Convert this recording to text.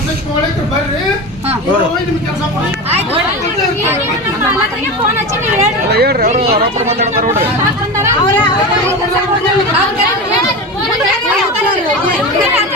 ಬರ್ರಿ, ಹೋಗಿ ನಿಮ್ಗೆ ಕೆಲಸ. ಫೋನ್ ಹಚ್ಚಿ ನೀವು ಹೇಳ್ರಿ. ಅಲ್ಲ, ಹೇಳ್ರಿ, ಅವರು ಅವರೊಬ್ರು ಮಾತಾಡ್ತಾರ ನೋಡ್ರಿ.